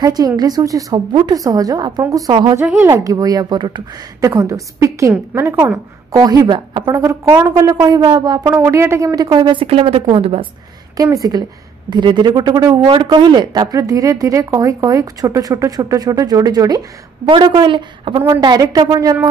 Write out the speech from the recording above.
ହେଇଛି, ଇଂଲିଶ ହେଉଛି ସବୁଠୁ ସହଜ, ଆପଣଙ୍କୁ ସହଜ ହିଁ ଲାଗିବ ୟା ପରଠୁ। ଦେଖନ୍ତୁ, ସ୍ପିକିଂ ମାନେ କ'ଣ? କହିବା। ଆପଣଙ୍କର କ'ଣ କଲେ କହିବା ହବ? ଆପଣ ଓଡ଼ିଆଟା କେମିତି କହିବା ଶିଖିଲେ ମୋତେ କୁହନ୍ତୁ ବାସ୍। କେମିତି ଶିଖିଲେ? ଧୀରେ ଧୀରେ ଗୋଟେ ଗୋଟେ ୱାର୍ଡ କହିଲେ, ତାପରେ ଧୀରେ ଧୀରେ କହି କହି ଛୋଟ ଛୋଟ ଛୋଟ ଛୋଟ ଯୋଡ଼ି ଯୋଡ଼ି ବଡ଼ କହିଲେ। ଆପଣ କ'ଣ ଡାଇରେକ୍ଟ ଆପଣ ଜନ୍ମ